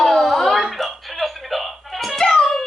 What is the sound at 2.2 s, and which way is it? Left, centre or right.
Music, centre.